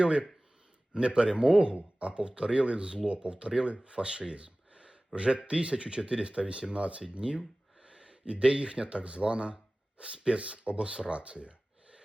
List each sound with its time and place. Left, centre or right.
0.0 s speech: right
1.7 s speech: right
2.1 s speech: right
7.2 s a sound: right
8.2 s speech: right